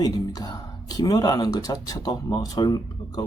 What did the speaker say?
일입니다. 기묘라는 것 자체도 뭐